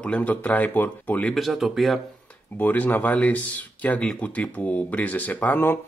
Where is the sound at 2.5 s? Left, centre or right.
Left.